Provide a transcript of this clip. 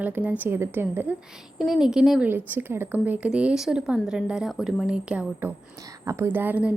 ഞാൻ ചെയ്തിട്ടുണ്ട്. ഇനി നികിനെ വിളിച്ച് കിടക്കുമ്പോൾ ഏകദേശം ഒരു 12:30 1 മണിയൊക്കെ ആവും കേട്ടോ. അപ്പോൾ ഇതായിരുന്നു.